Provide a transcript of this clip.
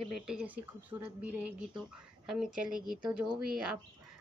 बेटे जैसी खूबसूरत भी रहेगी तो हमें चलेगी। तो जो भी आप।